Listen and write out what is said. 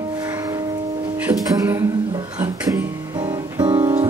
Je peux me rappeler.